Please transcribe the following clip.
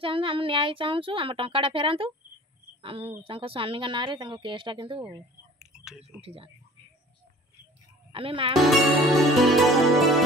ଚାହୁଁଛୁ, ଆମେ ନ୍ୟାୟ ଚାହୁଁଛୁ, ଆମ ଟଙ୍କାଟା ଫେରାନ୍ତୁ। ଆମ ତାଙ୍କ ସ୍ୱାମୀଙ୍କ ନାଁରେ ତାଙ୍କ କେସ୍ଟା କିନ୍ତୁ ଉଠିଯାଆନ୍ତୁ। ଆମେ ମା।